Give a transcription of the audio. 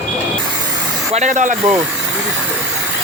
কয় টাকা দেওয়া লাগবো?